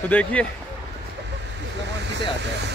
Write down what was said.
तो देखिए किसे आता है।